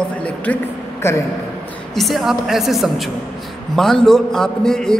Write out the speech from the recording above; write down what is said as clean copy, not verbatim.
Of electric current. इसे आप ऐसे समझो, मान लो आपने एक